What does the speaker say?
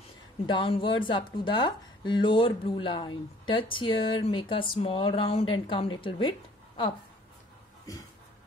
Downwards up to the lower blue line. Touch here, make a small round and come little bit up.